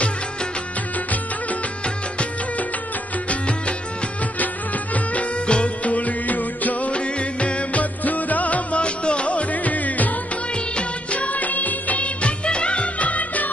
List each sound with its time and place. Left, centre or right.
3.3 s music: left
4.9 s music: left
6.9 s music: left
7.8 s music: left
10.8 s music of bollywood: left
12.2 s music of bollywood: left